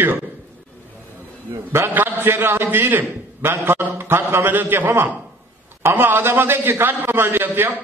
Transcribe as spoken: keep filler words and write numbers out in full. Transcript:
Diyor. Ben kalp cerrahı değilim. Ben kalp, kalp ameliyatı yapamam. Ama adama de ki kalp ameliyatı yap.